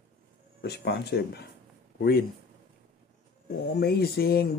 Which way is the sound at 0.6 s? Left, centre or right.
Left.